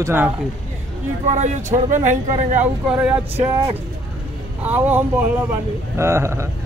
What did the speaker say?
सूचना आपकी। ये कह रहा ये छोड़बे नहीं करेंगे, वो कह रहे अच्छा आओ हम बोलना बानी। हाँ।